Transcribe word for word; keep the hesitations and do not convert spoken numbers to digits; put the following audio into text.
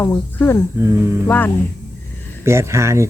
มื้อคืน อืม ว่าน แปดหานี่